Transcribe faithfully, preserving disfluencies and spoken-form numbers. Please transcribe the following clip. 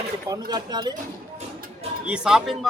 పన్ను కట్టాలి. ఈ షాపింగ్.